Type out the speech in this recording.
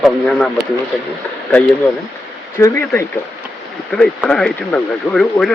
പറഞ്ഞാണ് 53 തെങ്ങ് തൈയെന്ന് പറഞ്ഞാൽ ചെറിയ തൈക്കൾ, ഇത്ര ഇത്ര ഹൈറ്റ് ഉണ്ടാകും. പക്ഷെ ഒരു